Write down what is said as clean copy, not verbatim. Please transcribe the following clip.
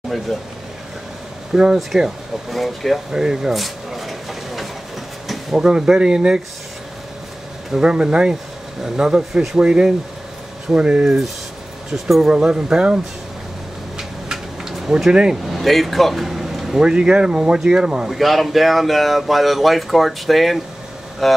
Put it on the scale. Oh, put it on the scale? There you go. Welcome to Betty and Nick's, November 9th. Another fish weighed in. This one is just over 11 pounds. What's your name? Dave Cook. Where'd you get him and what'd you get him on? We got him down by the lifeguard stand.